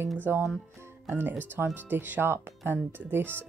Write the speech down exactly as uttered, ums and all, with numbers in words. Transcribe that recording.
Wings on, and then it was time to dish up, and this